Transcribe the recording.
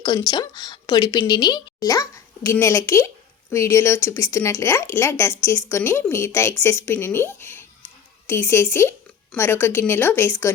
కొంచెం పొడిపిండిని ఇలా గిన్నెలకి వీడియోలో చూపిస్తున్నట్లుగా ఇలా డస్ట్ చేసుకొని మిగతా ఎక్సెస్ పిండిని తీసేసి మరొక గిన్నెలో వేసుకొని.